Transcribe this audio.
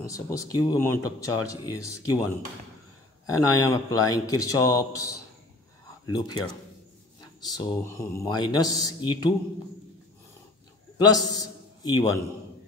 Suppose Q amount of charge is Q1 and I am applying Kirchhoff's loop here. So minus E2 plus E1.